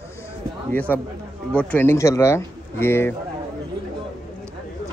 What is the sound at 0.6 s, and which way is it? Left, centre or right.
Speech, centre.